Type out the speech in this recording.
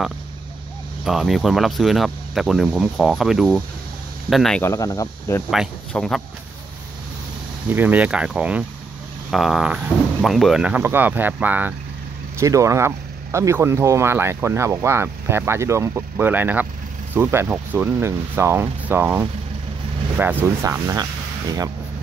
มีคนมารับซื้อนะครับ แต่ก่อนอื่นผมขอเข้าไปดู ด้านในก่อนแล้วกันนะครับ เดินไปชมครับ นี่เป็นบรรยากาศของ บางเบิร์นนะครับ แล้วก็แพปลา เชโดนะครับมีคนโทรมาหลายคนนะครับบอกว่าแพปลาเชโดเบอร์อะไรนะครับ 0860122803 นะฮะนี่ครับ